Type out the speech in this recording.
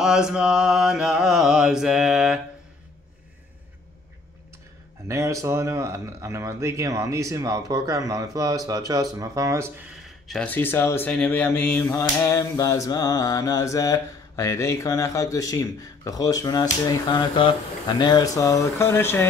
בזמן הזה. הנר שלנו אנו מדליקים על ניסים ועל פורקן ועל נפלאות ועל תשועות ומלחמות שעשית אבותינו בימים ההם בזמן הזה על ידי כהניך הקדושים בכל 18 חנוכה הנר על קודשנו.